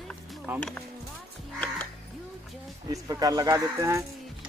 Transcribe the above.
हम इस प्रकार लगा देते हैं।